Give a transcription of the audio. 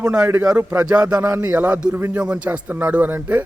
నాయుడు గారు ప్రజాధనాన్ని ఎలా దుర్వినియోగం చేస్తున్నాడు అని అంటే,